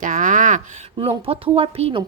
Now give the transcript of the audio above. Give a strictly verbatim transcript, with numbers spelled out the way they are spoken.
จ้าหลวงพ่อทวดพี่หลวง